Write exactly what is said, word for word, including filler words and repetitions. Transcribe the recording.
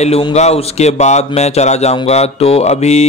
लूँगा, उसके बाद मैं चला जाऊँगा। तो अभी।